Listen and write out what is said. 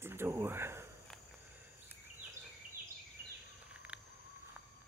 The door.